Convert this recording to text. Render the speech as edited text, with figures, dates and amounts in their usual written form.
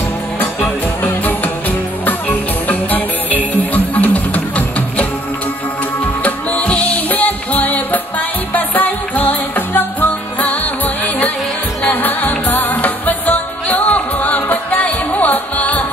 มื้อนี้เฮียนคอยเพิ่นไปปะไซถอยลงทงหาหอยหาเห็ดและหาปลามันสนอยู่หัวเพิ่นได้หัวมา